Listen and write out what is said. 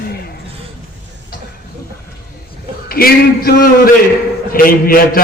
কিন্তু রে এই বিয়েটা।